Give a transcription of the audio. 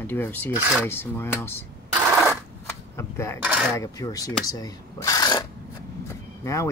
I do have CSA somewhere else. A bag of pure CSA, but now we